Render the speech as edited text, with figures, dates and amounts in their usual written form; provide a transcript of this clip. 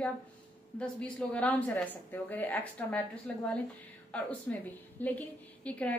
आप 10-20 लोग आराम से रह सकते हो अगर एक्स्ट्रा मैट्रेस लगवा लें और उसमें भी। लेकिन ये किराए।